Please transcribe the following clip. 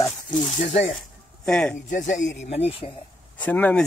في الجزائر. إيه. جزائري مانيش. سماه.